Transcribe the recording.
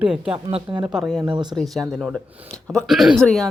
വയ്ക്കാം എന്നൊക്കെ ഇങ്ങനെ പറയുകയാണ് ശ്രീശാന്തിനോട്. അപ്പോൾ.